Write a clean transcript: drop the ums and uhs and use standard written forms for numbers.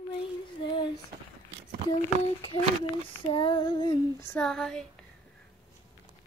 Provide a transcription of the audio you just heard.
Anyways, there's still the carousel inside.